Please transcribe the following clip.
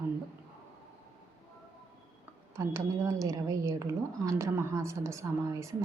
1927లో ఆంధ్ర మహాసభ సమావేశం.